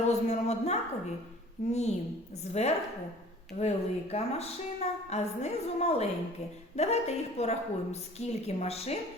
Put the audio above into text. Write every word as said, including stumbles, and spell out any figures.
Розміром однакові? Ні. Зверху велика машина, а знизу маленьке. Давайте їх порахуємо, скільки машин.